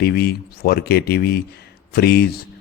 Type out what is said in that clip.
TV, 4K TV, fridge.